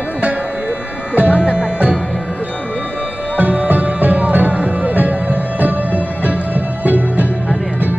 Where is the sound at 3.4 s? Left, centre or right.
Right.